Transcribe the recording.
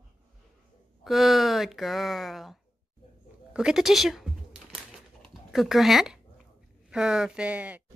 Good girl. Go get the tissue. Good girl, hand. Perfect.